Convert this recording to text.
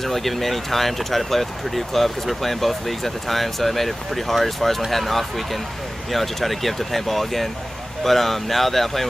Really giving me any time to try to play with the Purdue club because we were playing both leagues at the time, so it made it pretty hard as far as when I had an off weekend, you know, to try to give to paintball again. But now that I'm playing